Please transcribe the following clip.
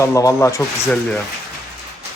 Allah, vallahi çok güzel ya.